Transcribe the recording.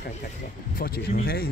Foci, ok?